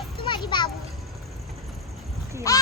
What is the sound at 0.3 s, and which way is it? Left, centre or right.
Children playing, centre.